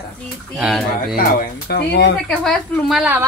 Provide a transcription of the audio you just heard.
Sí, sí. Ah, sí. Está bueno, Sí, dice que fue a desplumar la